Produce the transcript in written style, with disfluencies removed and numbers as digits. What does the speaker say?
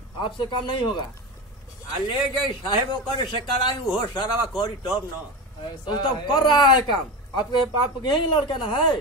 आपसे काम नहीं होगा। आ ले जाई साहेब, ओकर से कराई, वो सारा करी तब न। तो तब कर रहा है काम, आपके यही लड़का ना है।